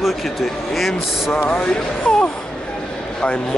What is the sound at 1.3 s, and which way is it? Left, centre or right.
Speech, left.